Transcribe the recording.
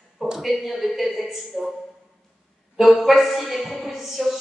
Pour prévenir de tels accidents. Donc voici les propositions.